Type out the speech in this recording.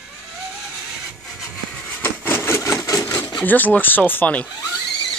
It just looks so funny.